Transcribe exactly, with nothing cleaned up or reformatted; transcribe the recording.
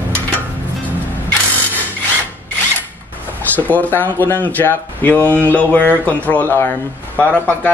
Suportahan ko ng jack yung lower control arm para pagka